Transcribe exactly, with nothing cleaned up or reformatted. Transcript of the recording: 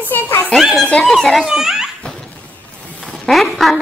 Dışarı taş. Evet dışarı taşar aşkım. He panda.